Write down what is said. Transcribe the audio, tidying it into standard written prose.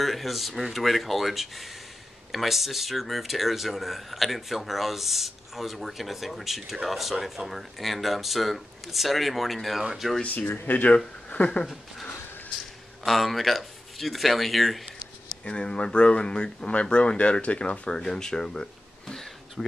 Has moved away to college, and my sister moved to Arizona. I didn't film her. I was working, I think, when she took off, so I didn't film her. And so it's Saturday morning now. Joey's here. Hey, Joe. I got a few of the family here, and then my bro and Luke, my bro and dad are taking off for a gun show. But so we